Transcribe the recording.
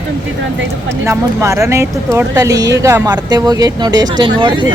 ನಮ್ಮದು ಮರನೇ ಇತ್ತು ತೋಟದಲ್ಲಿ, ಈಗ ಮರ್ತೆ ಹೋಗೈತೆ ನೋಡಿ. ಎಷ್ಟೇ ನೋಡ್ತಿದ್ವಿ.